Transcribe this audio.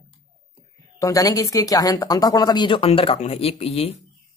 तो हम जानेंगे इसके क्या है। अंतःकोण मतलब ये जो अंदर का कोण है, एक ये।